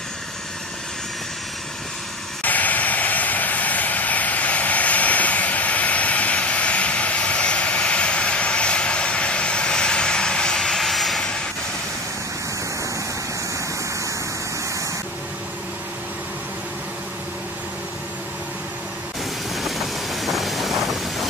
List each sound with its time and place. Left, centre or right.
2.4 s vehicle: left; by 11.2 s centre
19.5 s vehicle: centre